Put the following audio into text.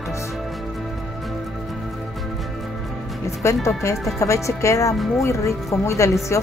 Les cuento que este escabeche queda muy rico, muy delicioso.